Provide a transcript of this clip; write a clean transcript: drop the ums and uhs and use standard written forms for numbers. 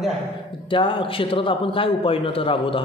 आहे. त्या क्षेत्रात आपण काय उपाययोजना तर राबवत आहात?